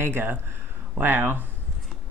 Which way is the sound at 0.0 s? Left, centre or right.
Right.